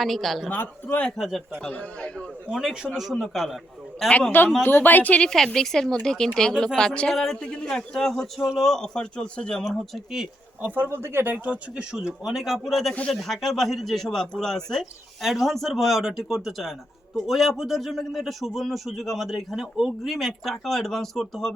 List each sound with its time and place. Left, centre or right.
0.0 s a man's voice: centre
0.4 s speech: left
0.9 s speech: centre
1.2 s a man's voice: centre
1.7 s speech: centre
2.5 s a man's voice: centre
4.6 s speech: left
5.5 s speech: centre
10.6 s speech: right; by 12.9 s centre
12.9 s speech: centre
13.1 s a man's voice: centre